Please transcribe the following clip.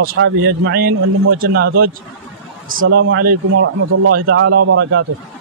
وأصحابه أجمعين። ወንድሞችና እህቶች፣ السلام عليكم ورحمة الله تعالى وبركاته።